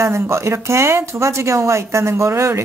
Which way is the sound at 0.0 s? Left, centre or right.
Right.